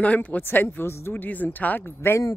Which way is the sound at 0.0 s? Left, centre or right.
Left.